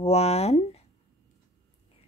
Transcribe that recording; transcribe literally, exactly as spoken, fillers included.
One.